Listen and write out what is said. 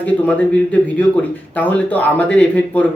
তোমাদের বিরুদ্ধে ভিডিও করি, তাহলে তো আমাদের এফেক্ট পড়বে।